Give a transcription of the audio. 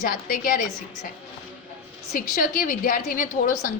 જાતે ક્યારે શીખશે? શિક્ષકે વિદ્યાર્થીને થોડો.